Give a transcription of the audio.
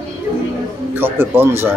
Copper bonsai.